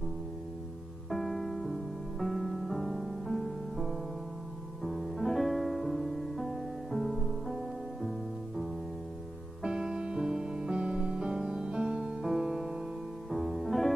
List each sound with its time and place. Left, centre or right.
1.1 s music: centre
9.6 s music: centre